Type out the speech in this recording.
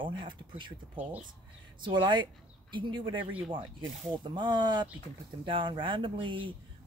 Don't have to push with the poles. So you can do whatever you want. You can hold them up, you can put them down randomly.